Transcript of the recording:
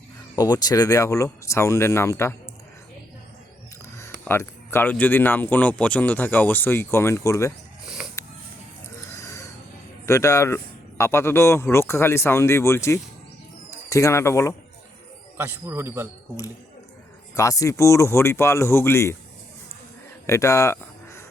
ওপর ছেড়ে দেওয়া হলো সাউন্ডের নামটা। আর কারোর যদি নাম কোনো পছন্দ থাকে অবশ্যই কমেন্ট করবে। তো এটা আপাতত রক্ষাকালী সাউন্ড দিয়ে বলছি। ঠিকানাটা বলো। কাশীপুর হরিপাল, হুগলি। কাশীপুর হরিপাল, হুগলি। এটা।